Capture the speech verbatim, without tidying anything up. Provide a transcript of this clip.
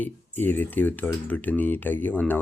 ಈ ರೀತಿ ತೊಳೆದ್ಬಿಟ್ಟು ನೀಟಾಗಿ ಒನ್ ಅವರ್.